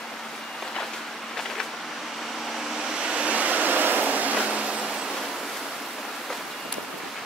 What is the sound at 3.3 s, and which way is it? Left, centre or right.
Vehicle, right.